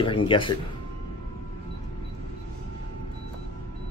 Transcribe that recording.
If I can guess it.